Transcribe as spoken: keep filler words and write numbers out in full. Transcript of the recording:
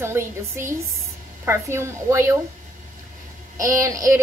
Deceased perfume oil, and it